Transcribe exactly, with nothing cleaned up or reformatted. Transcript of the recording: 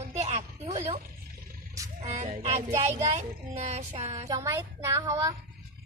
মধ্যে একটি হলো এক জায়গায় জমায়েত না হওয়া।